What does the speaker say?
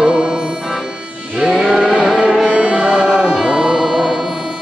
Ciemna noc.